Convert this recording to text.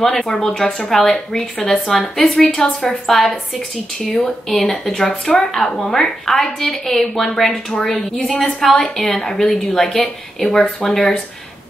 Want an affordable drugstore palette, reach for this one. This retails for $5.62 in the drugstore at Walmart. I did a one brand tutorial using this palette and I really do like it. It works wonders.